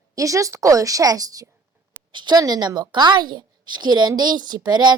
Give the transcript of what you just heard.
і жорсткою шерстю, що не намокає, шкіряний сіперець.